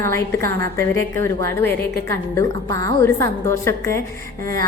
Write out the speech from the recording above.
നാളായിട്ട് കാണാത്തവരെയൊക്കെ ഒരുപാട് പേരെയൊക്കെ കണ്ടു. അപ്പോൾ ആ ഒരു സന്തോഷമൊക്കെ.